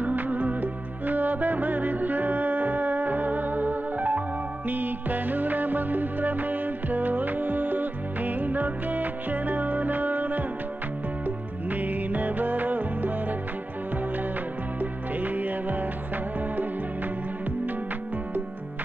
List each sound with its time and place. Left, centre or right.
0.0 s music: right
14.8 s music: right